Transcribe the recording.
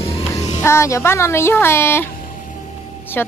À giờ ba nó nữa rồi.